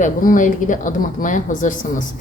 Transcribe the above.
Ve bununla ilgili adım atmaya hazırsınız.